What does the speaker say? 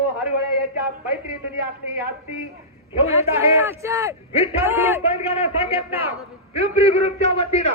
हरवळे याच्या मैत्रीतून असली ही हस्ती घेऊन येत आहे विठ्ठल ग्रुप बैलगाडा संघटना पिंपरी ग्रुपच्या वतीनं.